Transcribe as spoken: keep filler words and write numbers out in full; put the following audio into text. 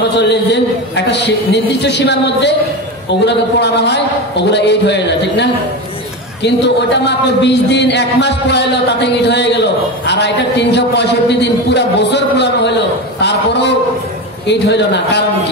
চল্লিশ দিন একটা নির্দিষ্ট সীমার মধ্যে ওগুলোকে পোড়ানো হয়, ওগুলো ইট হয়ে যায়, ঠিক না? কিন্তু ওটা মাত্র বিশ দিন এক মাস পোড়াইলো, তাতে ইট হয়ে গেল। আর এটা তিনশো পঁয়ষট্টি দিন পুরা বছর পোড়ানো হলো, তারপরেও ইট হইল না। কারণ কি?